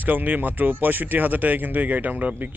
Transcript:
Discount দিয়ে মাত্র 65,000 টাকায় কিন্তু এই গাড়িটা আমরা বিক্রি।